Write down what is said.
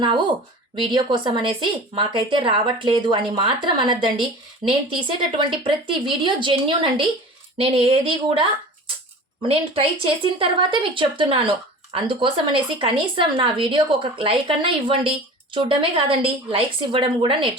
Video కోసం అనేసి మాకైతే రావట్లేదు అని మాత్రం అనద్దండి. నేను తీసేటటువంటి ప్రతి వీడియో జెన్యూన్ అండి. నేను ఏది కూడా నేను ట్రై చేసిన తర్వాతే మీకు చెప్తున్నాను. అందుకోసం అనేసి కనీసం నా వీడియోకు ఒక లైక్ అన్నా ఇవ్వండి. చూడడమే కాదండి, లైక్స్ ఇవ్వడం కూడా.